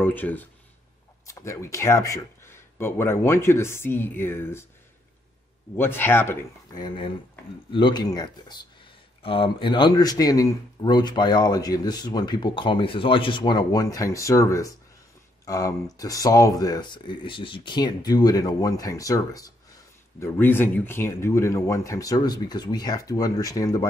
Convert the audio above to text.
Roaches that we captured. But what I want you to see is what's happening and looking at this. And understanding roach biology, and this is when people call me and says, oh, I just want a one-time service to solve this. It's just you can't do it in a one-time service. The reason you can't do it in a one-time service is because we have to understand the